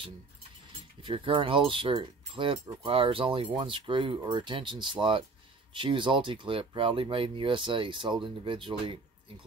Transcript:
If your current holster clip requires only one screw or retention slot, choose UltiClip, proudly made in the USA, sold individually,